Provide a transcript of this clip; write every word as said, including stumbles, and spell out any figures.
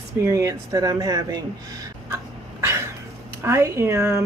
Experience that I'm having. I am.